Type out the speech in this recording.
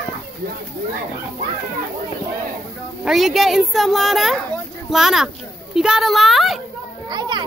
Are you getting some, Lana? Lana, you got a lot? I got